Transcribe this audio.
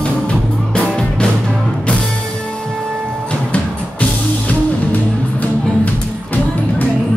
Calling from the morning rain.